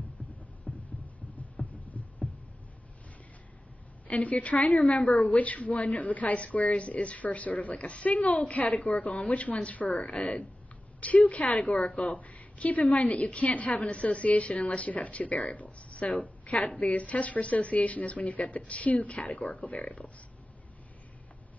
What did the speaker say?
And if you're trying to remember which one of the chi-squares is for sort of like a single categorical and which one's for a two categorical, keep in mind that you can't have an association unless you have two variables. So the test for association is when you've got the two categorical variables.